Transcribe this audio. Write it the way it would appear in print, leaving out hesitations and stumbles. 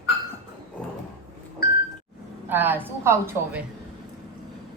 હા, શું ખાવ છો હવે?